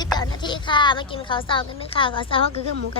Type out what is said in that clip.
19 นาทีค่ะ มากินข้าวเช้ากันเด้อค่ะ ข้าวเช้าเฮาก็คือหมูกระ